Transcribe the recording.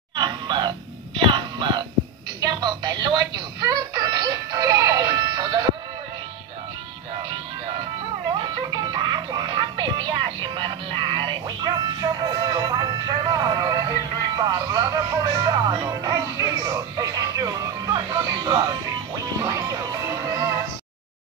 Chiamma, chiamma, chiamma bello guagliù. Ma tu chi sei? Sono l'orso Ciro, Ciro, Ciro. Un orso che parla. A me piace parlare. Piaccia muso, pancia e mano, e lui parla napoletano. È Ciro e dice un sacco di frasi.